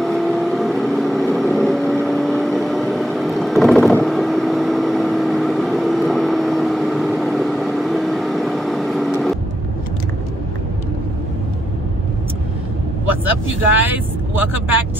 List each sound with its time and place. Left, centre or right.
0.0 s vehicle: centre
13.7 s vehicle: centre